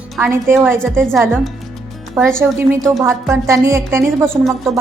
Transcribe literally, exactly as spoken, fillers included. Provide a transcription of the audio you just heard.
आणि ते व्हायचं तेच झालं. परत शेवटी मी तो भात पण त्यांनी एकट्यानेच बसून मग तो.